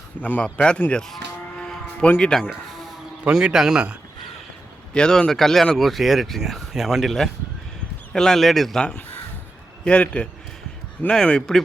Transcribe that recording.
நம்ம பேசஞ்சர்ஸ் பொங்கிட்டாங்க. பொங்கிட்டாங்கன்னா ஏதோ இந்த கல்யாண கோஷ்டி ஏறிடுச்சுங்க என் வண்டியில். எல்லாம் லேடிஸ் தான். ஏறிட்டு என்ன இவன் இப்படி.